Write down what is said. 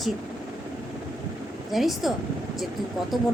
উচিত, জানিস তো, যে তুই কত বড়।